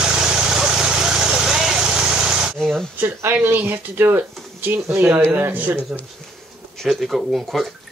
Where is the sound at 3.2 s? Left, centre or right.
Right.